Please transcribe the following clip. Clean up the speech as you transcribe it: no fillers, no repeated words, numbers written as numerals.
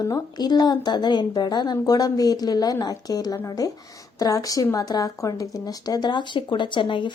ಇಲ್ಲ ಅಂತಂದರೆ ಏನು ಬೇಡ. ನಾನು ಗೋಡಂಬಿ ಇರಲಿಲ್ಲ, ಏನು ಹಾಕೇ ಇಲ್ಲ ನೋಡಿ. ದ್ರಾಕ್ಷಿ ಮಾತ್ರ ಹಾಕ್ಕೊಂಡಿದ್ದೀನಿ ಅಷ್ಟೇ. ದ್ರಾಕ್ಷಿ ಕೂಡ ಚೆನ್ನಾಗಿ.